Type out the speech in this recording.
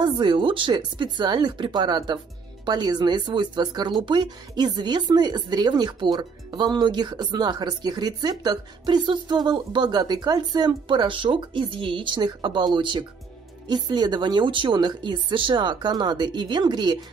Разы лучше специальных препаратов. Полезные свойства скорлупы известны с древних пор. Во многих знахарских рецептах присутствовал богатый кальцием порошок из яичных оболочек. Исследования ученых из США, Канады и Венгрии.